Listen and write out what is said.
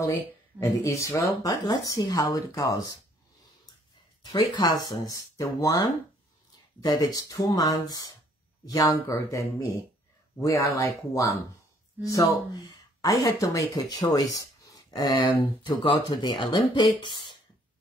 And Israel, but let's see how it goes. Three cousins. The one that it's 2 months younger than me. We are like one. So I had to make a choice to go to the Olympics.